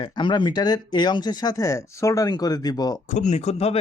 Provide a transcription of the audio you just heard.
আমরা মিটারের এই অংশের সাথে সোল্ডারিং করে দিব। খুব নিখুঁতভাবে।